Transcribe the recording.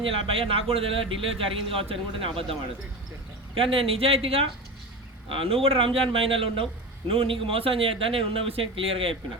భయ్యా నాకు కూడా తెలియదు, ఢిల్లీలో జరిగింది కావచ్చు అని కూడా నేను అబద్ధం ఆడచ్చు. కానీ నేను నిజాయితీగా నువ్వు కూడా రంజాన్ మహిళలు ఉన్నావు, నువ్వు నీకు మోసం చేయొద్దని నేను ఉన్న విషయం క్లియర్గా చెప్పిన.